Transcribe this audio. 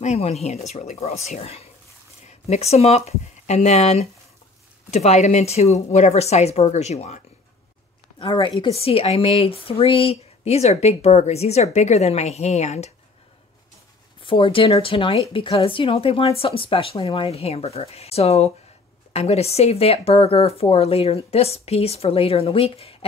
My one hand is really gross here. Mix them up and then divide them into whatever size burgers you want. All right, you can see I made three. These are big burgers. These are bigger than my hand for dinner tonight because, you know, they wanted something special and they wanted hamburger. So I'm going to save that burger for later, this piece for later in the week.